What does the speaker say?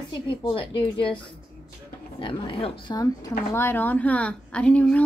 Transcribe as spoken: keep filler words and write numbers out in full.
I see people that do just, that might help some. Turn my light on, huh? I didn't even realize.